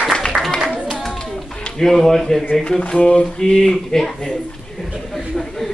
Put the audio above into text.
You want to make a cookie?